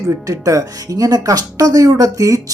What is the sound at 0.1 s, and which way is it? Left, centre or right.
Speech, right.